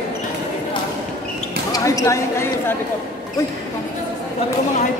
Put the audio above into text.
Mga high flying kayo, sabi ko. Uy! Sabi ko mga high